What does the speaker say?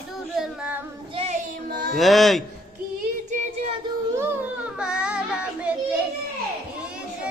মধুর নাম যেই মা। এই। কি যে জাদু মা নামেতে, কি যে।